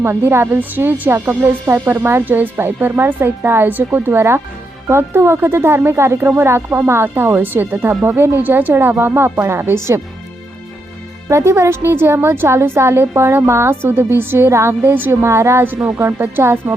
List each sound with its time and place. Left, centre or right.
0.0 s a woman's voice: right
11.3 s a woman's voice: right
14.8 s speech: right
15.2 s a woman's voice: right